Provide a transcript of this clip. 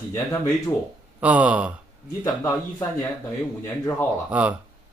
几年他没住。你等到13年，等于5年之后了。